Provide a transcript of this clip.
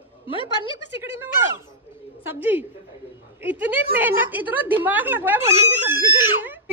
मैं बन गई सिकड़ी में वो सब्जी, इतनी मेहनत, इतना दिमाग लगवाया मम्मी ने सब्जी के लिए।